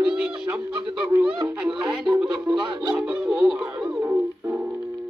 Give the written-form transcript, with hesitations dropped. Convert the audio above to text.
As he jumped into the room and landed with a thud on the floor.